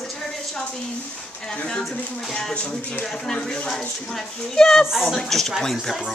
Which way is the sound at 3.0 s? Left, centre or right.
Centre.